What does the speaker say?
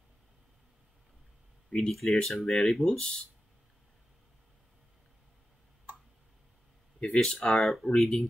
We declare some variables. If it's our reading